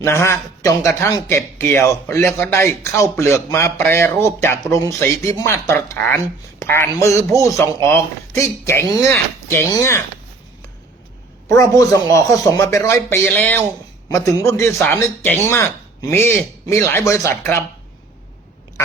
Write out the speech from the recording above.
นะฮะจนกระทั่งเก็บเกี่ยว แล้วก็ได้เข้าเปลือกมาแปรรูปจากโรงสีที่มาตรฐาน ผ่านมือผู้ส่งออกที่เจ๋งอ่ะเจ๋งอ่ะ เพราะผู้ส่งออกเขาส่งมาเป็นร้อยปีแล้ว มาถึงรุ่นที่สามนี่เจ๋งมาก มีหลายบริษัทครับ